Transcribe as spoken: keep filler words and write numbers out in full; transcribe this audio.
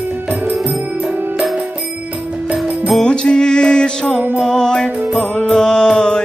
বুঝি সময় হলো।